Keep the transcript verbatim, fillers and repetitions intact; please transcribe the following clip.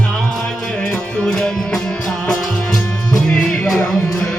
તુરંતા. Shri Ram.